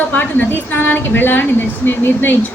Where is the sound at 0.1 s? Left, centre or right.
Left.